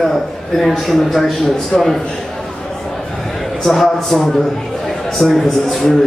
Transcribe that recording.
Any instrumentation, it's a hard song to sing because it's really